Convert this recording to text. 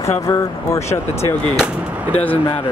Cover or shut the tailgate. It doesn't matter.